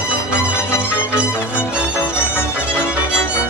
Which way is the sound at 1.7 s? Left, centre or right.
Centre.